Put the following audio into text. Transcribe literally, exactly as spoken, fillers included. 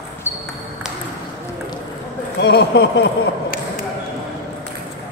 Oh.